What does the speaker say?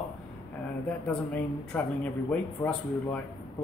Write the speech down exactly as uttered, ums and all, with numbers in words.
Uh, that doesn't mean travelling every week. For us, we would like